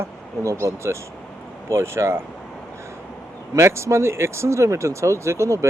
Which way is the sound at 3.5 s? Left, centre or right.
Right.